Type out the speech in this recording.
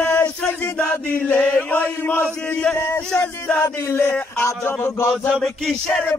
সেজদা দিলে, ওই মসজিদে সেজদা দিলে আজব গজব কিসের?